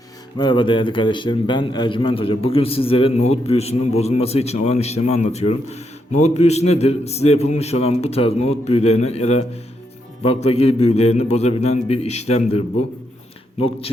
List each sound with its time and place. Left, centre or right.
0.3 s a man's voice: centre